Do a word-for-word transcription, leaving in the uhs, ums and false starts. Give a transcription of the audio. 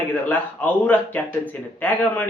ಆಗಿದಾರಲ್ಲ, ಅವರ ಕ್ಯಾಪ್ಟನ್ಸಿಯನ್ನು ತ್ಯಾಗ ಮಾಡಿ.